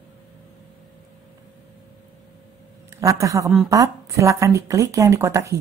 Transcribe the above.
Langkah keempat, silakan diklik yang di kotak hijau.